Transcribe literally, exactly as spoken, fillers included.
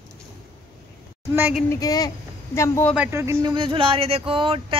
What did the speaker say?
मैं गिन्नी के जंबो बैठो, गिन्नी मुझे झुला रही है देखो।